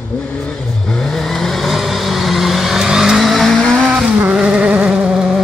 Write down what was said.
(no speech)